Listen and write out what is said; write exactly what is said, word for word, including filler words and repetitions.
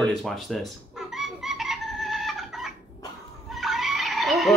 It is, watch this. Oh.